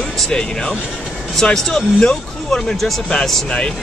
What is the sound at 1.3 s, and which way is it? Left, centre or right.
Speech, centre.